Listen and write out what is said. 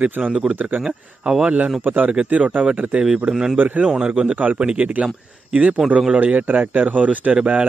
டிஸ்கிரிப்ஷனில் வந்து கொடுத்துருக்காங்க. அவார்டில் 36 கத்தி ரொட்டாவேட்டர் தேவைப்படும் நண்பர்கள் ஓனருக்கு வந்து கால் பண்ணி கேட்டுக்கலாம். இதே போன்ற உங்களுடைய டிராக்டர், ஹார்வெஸ்டர், பேலர்.